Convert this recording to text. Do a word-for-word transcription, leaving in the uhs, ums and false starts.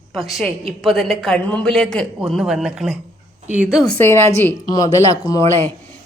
പക്ഷേ ഇപ്പോൾ അതെന്റെ കൺമുമ്പിലേക്ക് ഒന്ന് വന്നിക്കണ്. ഇത് ഹുസൈനാജി മുതലാക്കും മോളെ.